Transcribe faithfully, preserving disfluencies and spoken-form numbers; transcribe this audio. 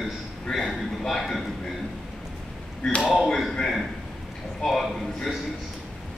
As great as we would like them to have been. We've always been a part of the resistance.